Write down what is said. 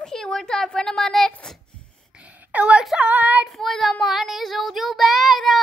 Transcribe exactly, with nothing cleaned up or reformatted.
He worked hard for the money. He works hard for the money, so you better.